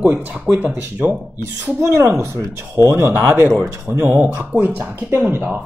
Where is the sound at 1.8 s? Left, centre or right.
Right.